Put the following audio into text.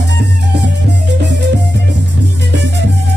(no speech)